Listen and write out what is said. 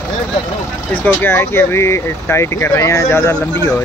इसको क्या है कि अभी टाइट कर रहे हैं, ज़्यादा लंबी हो।